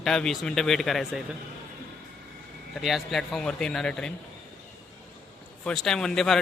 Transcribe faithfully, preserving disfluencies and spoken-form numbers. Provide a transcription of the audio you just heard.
वीस मिनटं वेट करायचं आहे इथं. तर याच प्लॅटफॉर्मवरती येणार आहे train. First time Vande Bharat.